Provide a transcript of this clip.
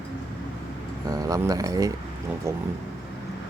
ลำไหนของผม